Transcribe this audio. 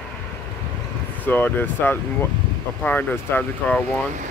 So the apparently the Sagicor one.